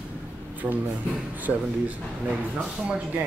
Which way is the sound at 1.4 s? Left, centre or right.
Right.